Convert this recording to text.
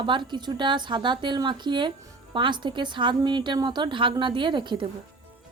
আবার কিছুটা সাদা তেল মাখিয়ে 5 থেকে 7 মিনিটের মতো ঢাকনা দিয়ে রেখে দেব।